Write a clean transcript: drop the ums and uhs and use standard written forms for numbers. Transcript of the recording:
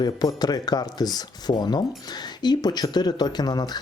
По 3 карти з фоном і по 4 токена.